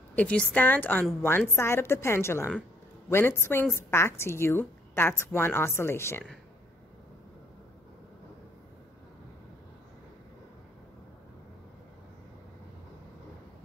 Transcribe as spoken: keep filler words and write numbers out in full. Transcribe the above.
If you stand on one side of the pendulum, when it swings back to you, that's one oscillation.